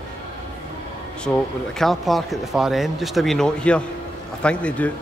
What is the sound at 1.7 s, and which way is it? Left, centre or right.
A man's voice, centre.